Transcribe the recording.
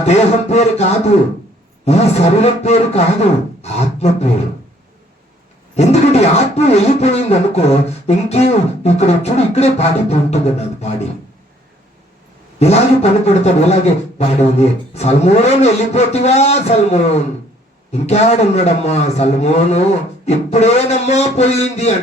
దేహం పేరు కాదు, ఈ శరీరం పేరు కాదు, ఆత్మ పేరు. ఎందుకంటే ఆత్మ వెళ్ళిపోయింది అనుకో, ఇంకేం ఇక్కడ చూడు, ఇక్కడే బాడీ ఉంటుంది నాది బాడీ. ఇలాగే పని పెడతాడు, ఇలాగే బాడీ ఉంది. సల్మోను వెళ్ళిపోతివా సల్మోన్, ఇంకేడున్నాడమ్మా సల్మోను, ఇప్పుడేనమ్మా పోయింది.